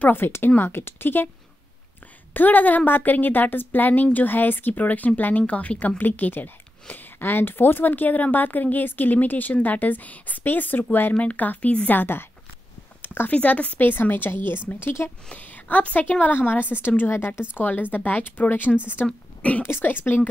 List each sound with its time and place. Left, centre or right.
0.1 s a woman's voice: left
2.3 s a woman's voice: left
11.1 s a woman's voice: left
13.0 s a sound: left
13.3 s a woman's voice: left